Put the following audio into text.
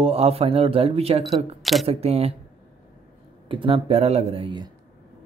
तो आप final result भी चेक कर सकते हैं, कितना प्यारा लग रहा है ये।